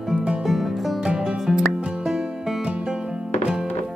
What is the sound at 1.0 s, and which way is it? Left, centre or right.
Music, centre.